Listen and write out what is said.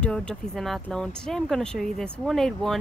Duffy's in Athlone. Today I'm going to show you this 181